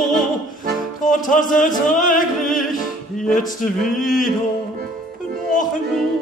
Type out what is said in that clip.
Da tanzt er täglich jetzt wieder, doch nur.